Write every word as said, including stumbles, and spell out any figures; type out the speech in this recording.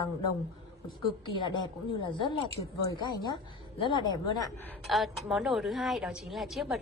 Bằng đồng cực kỳ là đẹp cũng như là rất là tuyệt vời các anh nhá. Rất là đẹp luôn ạ. À, món đồ thứ hai đó chính là chiếc bật.